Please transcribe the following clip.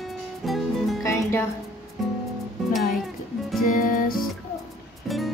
Kind of like this.